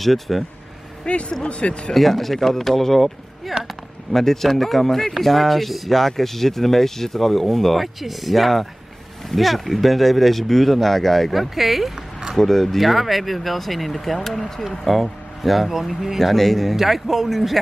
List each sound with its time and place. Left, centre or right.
0.0 s speech: centre
1.1 s speech: left
2.0 s speech: centre
11.9 s a sound: centre
12.4 s speech: centre